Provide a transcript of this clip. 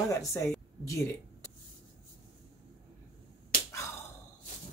I got to say, get it.